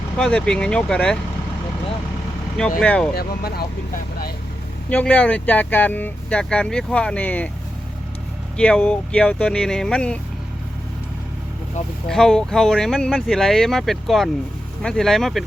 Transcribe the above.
ข้อสปริงยกก็ได้ ยกแล้ว ยกแล้ว แต่ว่ามันเอาขึ้นไปบ่ได้ ยกแล้วนี่จากการวิเคราะห์นี่ เกลียวตัวนี้นี่มัน เขาเป็นก้อน เขานี่มันสิไหลมาเป็นก้อน มันสิไหลมาเป็น